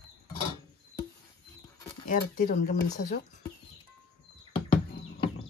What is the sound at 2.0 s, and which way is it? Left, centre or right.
Speech, left.